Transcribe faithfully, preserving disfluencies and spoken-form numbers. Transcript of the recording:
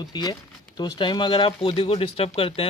होती है, तो उस टाइम अगर आप पौधे को डिस्टर्ब करते हैं।